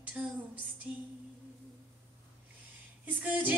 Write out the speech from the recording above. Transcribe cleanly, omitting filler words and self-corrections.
Tugam stíl. Is go.